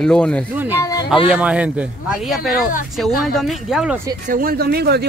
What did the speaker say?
Lunes. Lunes. Había más gente. Había, pero según el domingo, diablo, según el domingo.